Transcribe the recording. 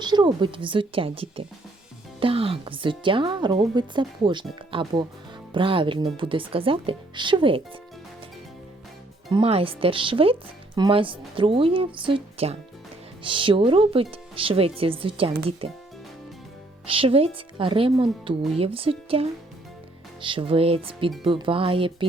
Ж робить взуття, діти? Так, взуття робить сапожник, або, правильно буде сказати, швець. Майстер швець майструє взуття. Що робить швець із взуттям, діти? Швець ремонтує взуття, швець підбиває.